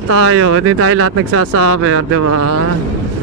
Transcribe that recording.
Tayo, hindi tayo lahat nagsasuffer, di ba?